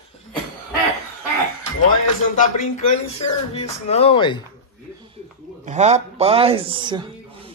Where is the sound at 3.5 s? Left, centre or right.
Centre.